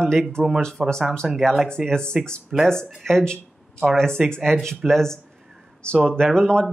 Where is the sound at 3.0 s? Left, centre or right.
Centre.